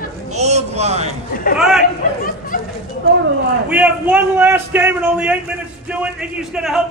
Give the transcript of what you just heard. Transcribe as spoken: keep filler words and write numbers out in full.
Old line. All right. We have one last game and only eight minutes to do it. Iggy's going to help.